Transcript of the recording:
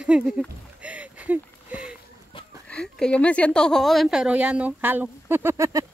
Que yo me siento joven, pero ya no jalo.